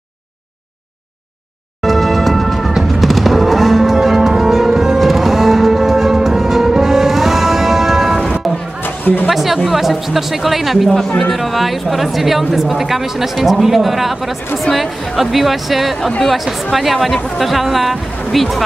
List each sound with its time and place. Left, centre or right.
1.8 s music: centre
8.8 s music: left
9.3 s a woman's voice: centre